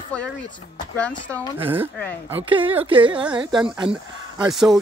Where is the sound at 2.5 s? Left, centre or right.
Right.